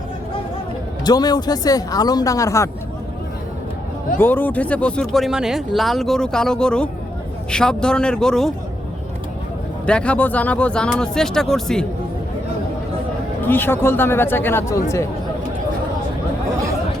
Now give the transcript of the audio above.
জমে উঠেছে আলমডাঙ্গার হাট। গরু উঠেছে প্রচুর পরিমাণে, লাল গরু, কালো গরু, সব ধরনের গরু দেখাবো, জানাবো, জানানোর চেষ্টা করছি কি সকল দামে বেচা কেনা চলছে।